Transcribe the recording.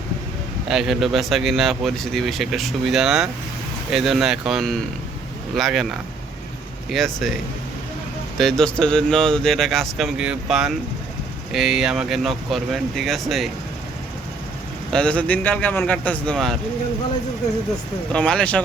এখন একটু বেচা কিনা পরিস্থিতি বেশি একটা সুবিধা না, এই জন্য এখন লাগে না, ঠিক আছে। তো এই দোস্তের জন্য যদি এটা কাজ কাম কেউ পান, এই আমাকে নক করবেন, ঠিক আছে। তাই দোস্ত, দিনকাল কেমন কাটতেছে তোমার? দিনকাল ভালোই চলতেছে দোস্ত। তোমার মালয়েশিয়া।